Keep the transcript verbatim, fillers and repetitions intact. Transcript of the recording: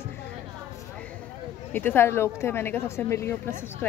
इतने सारे लोग थे, मैंने कहा सबसे मिली हूँ अपना सब्सक्राइब।